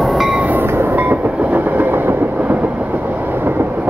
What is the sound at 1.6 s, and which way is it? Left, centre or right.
Train, right.